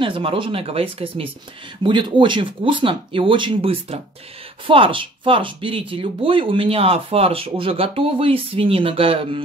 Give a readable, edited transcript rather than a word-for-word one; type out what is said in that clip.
Замороженная гавайская смесь. Будет очень вкусно и очень быстро. Фарш. Фарш берите любой. У меня фарш уже готовый. Свинина.